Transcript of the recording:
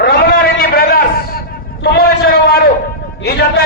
Ramanareddy brothers Tummala చెరువు వారు ఈ జత.